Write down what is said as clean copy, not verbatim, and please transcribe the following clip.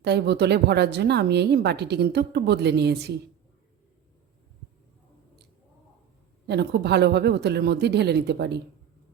তাই বোতলে ভরার জন্য আমি এই বাটিটি কিন্তু একটু বদলে নিয়েছি, যেন খুব ভালোভাবে বোতলের মধ্যে ঢেলে নিতে পারি।